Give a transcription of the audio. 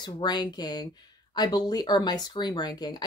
Ranking, I believe, or my Scream ranking. I